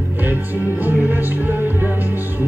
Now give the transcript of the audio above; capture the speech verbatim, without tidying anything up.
Etsin kunnes löydän.